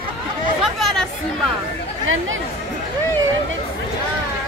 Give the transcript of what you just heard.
Soki wana nsima.